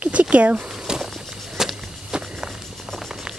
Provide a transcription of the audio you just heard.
Look at you go.